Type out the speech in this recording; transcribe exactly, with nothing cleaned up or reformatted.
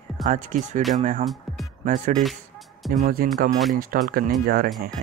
आज की इस वीडियो में हम मर्सिडीज लिमोजिन का मोड इंस्टॉल करने जा रहे हैं।